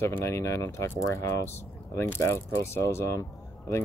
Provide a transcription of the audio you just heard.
$7.99 on Tackle Warehouse. I think Bass Pro sells them. I think